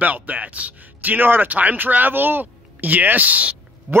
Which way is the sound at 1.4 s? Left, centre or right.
Right.